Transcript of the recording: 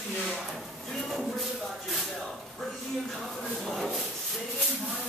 In your life, feeling great about yourself, raising your confidence level, saving time.